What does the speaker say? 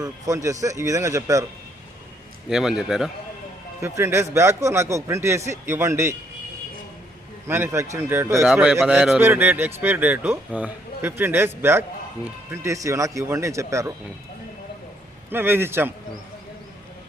Phone చేస్తే ఈ విధంగా చెప్పారు. ఏమని చెప్పారు? 15 డేస్ బ్యాక్ నాకు ప్రింట్ చేసి ఇవ్వండి, మ్యానుఫ్యాక్చరింగ్ డేట్, రాబోయే 15 రోజులు. Expiry date 15 days back print చేసి నాకు ఇవ్వండి అని చెప్పారు. మేము వేసి ఇచ్చాము.